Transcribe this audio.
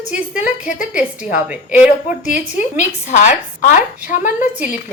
Cheese দিলে খেতে tasty হবে। এর ওপর দিয়েছি মিক্স হার্বস আর সামান্য চিলি।